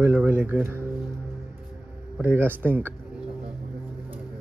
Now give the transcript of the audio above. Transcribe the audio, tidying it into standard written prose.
Really, really good. What do you guys think?